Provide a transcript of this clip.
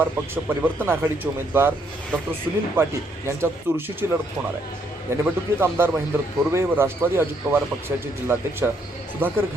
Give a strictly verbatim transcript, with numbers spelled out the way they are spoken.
पक्ष परिवर्तन आघाडीचे उमेदवार डॉक्टर सुनील पाटील यांच्यात चुरशीची लढत होणार आहे. या निवडणुकीत आमदार महेंद्र थोरवे व राष्ट्रवादी अजित पवार पक्षाचे जिल्हाध्यक्ष सुधाकर.